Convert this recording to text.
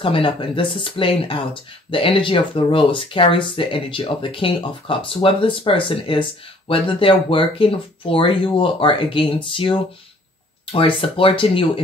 Coming up, and this is playing out. The energy of the rose carries the energy of the King of Cups. Whoever this person is, whether they're working for you or against you or supporting you.